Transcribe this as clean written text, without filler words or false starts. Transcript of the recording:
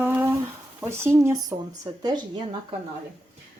Осіннє сонце теж є на каналі.